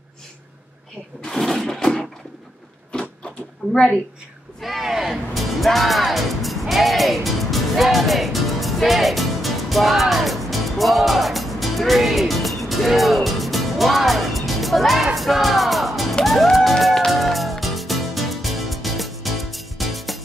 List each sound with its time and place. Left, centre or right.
1.2 s a sound: centre
3.6 s a woman's voice: right
4.6 s music: centre